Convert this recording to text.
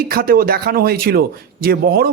সমীক্ষাতেও দেখানো হয়েছিল যে।